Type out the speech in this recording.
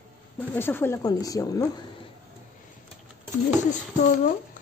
Bueno, esa fue la condición, ¿no? Y eso es todo.